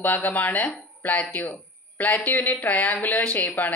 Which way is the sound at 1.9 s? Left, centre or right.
Left.